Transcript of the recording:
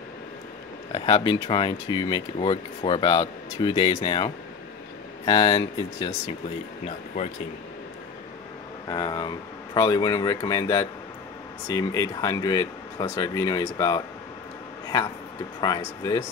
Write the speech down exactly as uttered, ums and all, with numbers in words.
I have been trying to make it work for about two days now, and it's just simply not working. Um, probably wouldn't recommend that. SIM eight hundred plus Arduino is about half the price of this.